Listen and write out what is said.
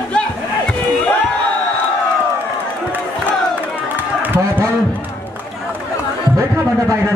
बल रेखाभन्दा बाहिर।